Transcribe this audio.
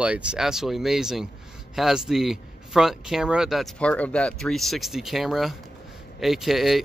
Lights, absolutely amazing. Has the front camera, that's part of that 360 camera, AKA.